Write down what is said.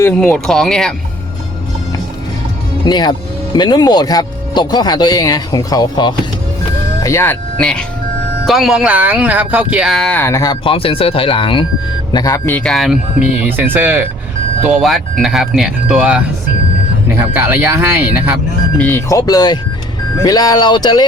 โหมดของเนี่ยครับ นี่ครับ manual mode ครับ ตบเข้าหาตัวเองนะผมขอ อนุญาตเนี่ย กล้องมองหลังนะครับ เข้าเกียร์ R นะครับ พร้อมเซ็นเซอร์ถอยหลังนะครับ มีเซ็นเซอร์ตัววัดนะครับ เนี่ยตัว นะครับกะระยะให้นะครับ มีครบเลย เวลาเราจะเล่น